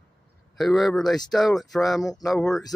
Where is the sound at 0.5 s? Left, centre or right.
Centre.